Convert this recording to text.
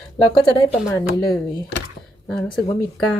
เราก็จะได้ประมาณนี้เลย รู้สึกว่ามีก้าง